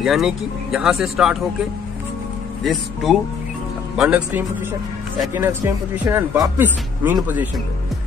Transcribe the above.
यानी कि यहाँ से स्टार्ट होके this two, one extreme position, second extreme position and वापिस मीन पोजीशन पे।